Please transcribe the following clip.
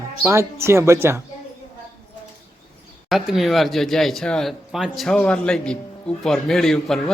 પાંચ છે બચા. સાતમી વાર જો જાય, 6, 5, 6 વાર લઈ ગઈ ઉપર મેળી ઉપર.